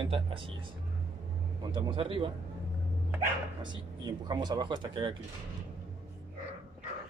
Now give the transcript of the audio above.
Así es. Montamos arriba, así, y empujamos abajo hasta que haga clic.